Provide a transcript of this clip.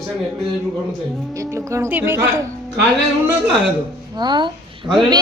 છે ને એટલે એટલું ઘણું થઈ ગયું. એટલું ઘણું મેં કીધું. કાલે હું નતો આવ્યો તો. હા. કાલે.